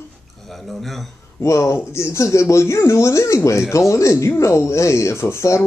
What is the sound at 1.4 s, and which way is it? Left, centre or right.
Speech, left.